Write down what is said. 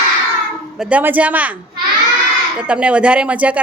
બધા મજામાં? તો તમને વધારે મજા.